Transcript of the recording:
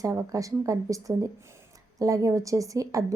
అవకాశం కనిపిస్తుంది. అలాగే వచ్చేసి.